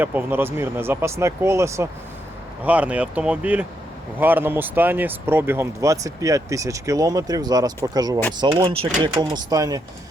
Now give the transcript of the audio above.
Повнорозмірне запасне колесо. Гарний автомобіль в гарному стані з пробігом 25 тисяч кілометрів. Зараз покажу вам салончик, в якому стані.